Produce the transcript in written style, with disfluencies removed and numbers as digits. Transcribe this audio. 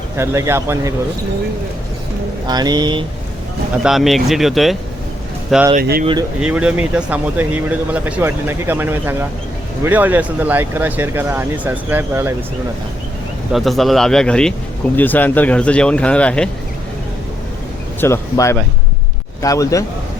ठरलं की आपण हे करू आणि आता आम्ही एक्झिट घेतोय. तर ही व्हिडिओ मी इथंच थांबवतो. ही व्हिडिओ तुम्हाला कशी वाटली नक्की कमेंटमध्ये सांगा. व्हिडिओ आवडली असेल तर लाईक करा, शेअर करा आणि सबस्क्राईब करायला विसरू नका. तर आता चला जाऊया घरी. खूप दिवसानंतर घरचं जेवण खाणार आहे. चलो, बाय बाय. काय बोलतोय?